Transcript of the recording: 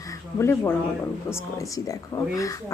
বলে বড় বাবার উপোস করেছি। দেখো।